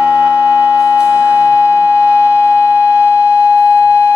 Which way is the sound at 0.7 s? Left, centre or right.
Left.